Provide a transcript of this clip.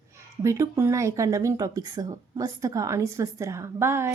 भेटू पुन्हा एका नवीन टॉपिकसह. मस्त खा आणि स्वस्त रहा. बाय.